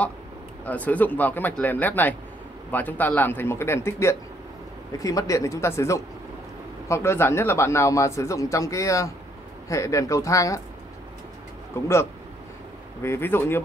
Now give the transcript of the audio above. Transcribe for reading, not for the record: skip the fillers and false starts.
Sử dụng vào cái mạch đèn led này và chúng ta làm thành một cái đèn tích điện. Để khi mất điện thì chúng ta sử dụng. Hoặc đơn giản nhất là bạn nào mà sử dụng trong cái hệ đèn cầu thang á cũng được. Vì ví dụ như.